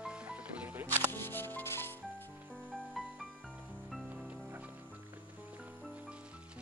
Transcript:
Keliling.